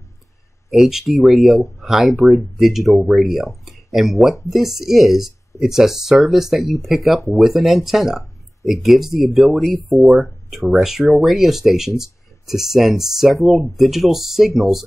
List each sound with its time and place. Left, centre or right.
0.7 s speech: centre
2.3 s speech: left
2.6 s speech: centre
3.6 s a sound: centre
4.5 s speech: centre